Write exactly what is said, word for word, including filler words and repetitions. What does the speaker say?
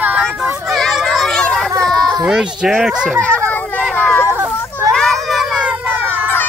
Where's Jackson?